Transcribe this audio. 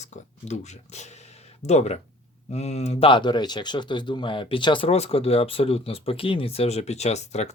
Дуже. Добре. Да, до речі, якщо хтось думає, під час розкладу я абсолютно спокійний, це вже під час.